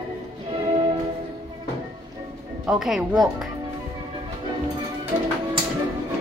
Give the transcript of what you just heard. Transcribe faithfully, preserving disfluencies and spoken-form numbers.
Okay, walk.